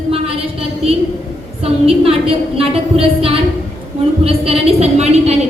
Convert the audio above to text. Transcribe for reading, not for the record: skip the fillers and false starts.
महाराष्ट्रातील संगीत नाटक पुरस्कार म्हणून पुरस्काराने सन्मानित आहेत.